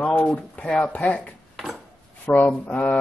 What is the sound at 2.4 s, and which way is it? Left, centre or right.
Speech, centre.